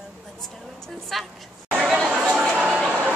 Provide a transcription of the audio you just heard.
Let's go into the sack.